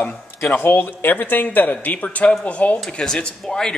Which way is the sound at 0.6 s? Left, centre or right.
Left.